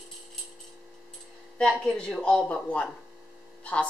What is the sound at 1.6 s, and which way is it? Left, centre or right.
A woman's voice, centre.